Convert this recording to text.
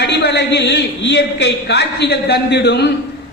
வடிவழகில் இயற்கை காட்சிகள் தந்திடும்.